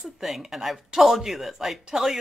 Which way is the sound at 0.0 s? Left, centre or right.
Centre.